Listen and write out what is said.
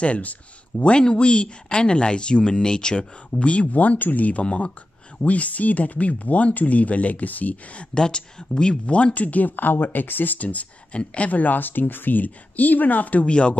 When we analyze human nature, we want to leave a mark. We see that we want to leave a legacy, that we want to give our existence an everlasting feel, even after we are